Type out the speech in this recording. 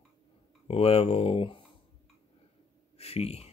level phi.